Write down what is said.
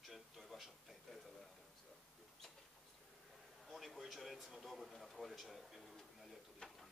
To je vaša peta. Peta, da. Oni koji će recimo dogodine na proljeće ili na ljeto diplomirati.